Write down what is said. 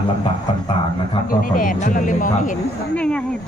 ลำดับต่างๆนะครับ ก็ขอเรียนเชิญเลยครับ นี่ไง